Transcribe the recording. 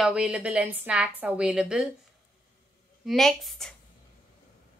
Available and snacks available. Next.